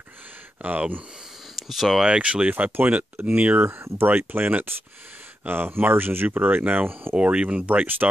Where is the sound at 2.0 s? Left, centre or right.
Right.